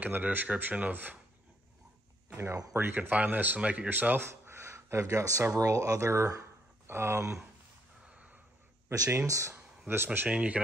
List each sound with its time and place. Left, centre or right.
0.0 s speech: right
2.3 s speech: right
2.9 s speech: right
4.5 s a sound: right
5.6 s speech: right
6.9 s speech: right
8.1 s a sound: right
8.8 s speech: right
9.8 s speech: right
10.2 s speech: right